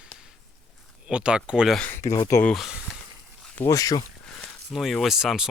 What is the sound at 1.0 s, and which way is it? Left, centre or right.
Speech, right.